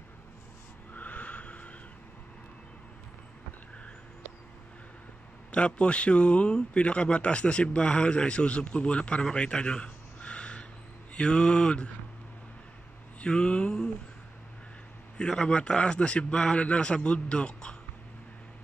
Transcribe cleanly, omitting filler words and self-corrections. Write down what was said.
Tapos yung pinakamataas na simbahan, ay susub ko muna para makita nyo. Yun. Yung pinakamataas na simbahan na nasa bundok.